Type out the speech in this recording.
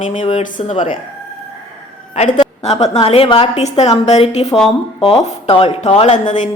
Words എന്ന് പറയാം. അടുത്ത 44, what is the comparative form of tall? Tall എന്നതിന്റെ